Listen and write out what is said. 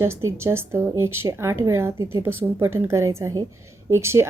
जास्तीत जास्त 108 वेळा तिथे बसून पठण करायचं आहे. 100.